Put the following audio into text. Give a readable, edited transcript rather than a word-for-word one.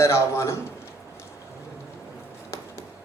ఆహ్వానం.